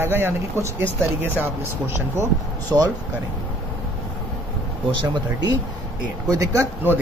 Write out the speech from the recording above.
आएगा, यानी कि कुछ इस तरीके से आप इस क्वेश्चन को सॉल्व करेंगे। क्वेश्चन नंबर 38, कोई दिक्कत? नो।